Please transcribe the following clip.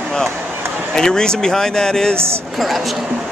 Wow. And your reason behind that is? Corruption.